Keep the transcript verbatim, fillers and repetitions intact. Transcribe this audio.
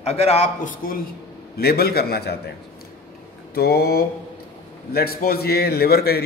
अगर आप उसको लेबल करना चाहते हैं तो let's suppose ये लिवर का एरिया।